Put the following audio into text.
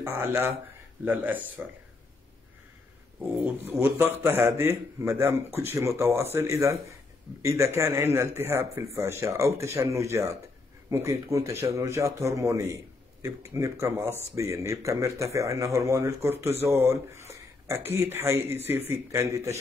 الأعلى للأسفل. والضغطة هذه ما دام كل شيء متواصل، إذا كان عندنا التهاب في الفاشا أو تشنجات، ممكن تكون تشنجات هرمونية، نبقى معصبين، يبقى مرتفع عندنا هرمون الكورتيزول، أكيد حيصير في عندي.